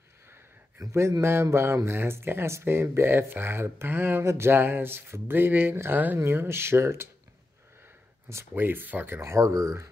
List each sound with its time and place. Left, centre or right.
0.3 s a sound: right
1.2 s speech: right
8.3 s speech: right